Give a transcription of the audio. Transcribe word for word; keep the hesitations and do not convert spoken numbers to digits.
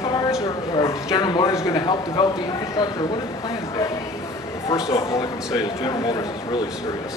Cars, or, or is General Motors gonna help develop the infrastructure? What are the plans there? First off, all I can say is General Motors is really serious.